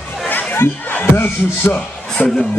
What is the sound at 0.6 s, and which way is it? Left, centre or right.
Speech, left.